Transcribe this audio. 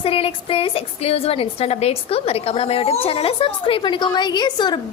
Serial express exclusive and instant அப்டேட்ஸ்க்கு மறக்காம நம்ம YouTube சேனலை சப்ஸ்கிரைப் பண்ணிக்கோங்க. எஸ், ஒரு